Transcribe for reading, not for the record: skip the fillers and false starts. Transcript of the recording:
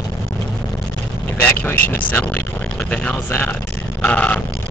Evacuation assembly point. What the hell is that?